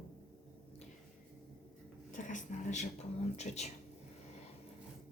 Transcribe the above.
Teraz należy połączyć.